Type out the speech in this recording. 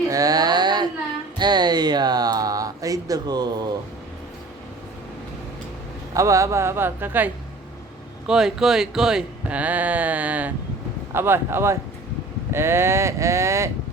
এই দেখো, আবার আবার আবার কাকাই কই কই কই, হ্যাঁ আবার আবার, এ।